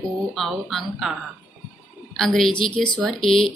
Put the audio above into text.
ओ, आओ, अंग, आहा। अंग्रेजी के स्वर ए,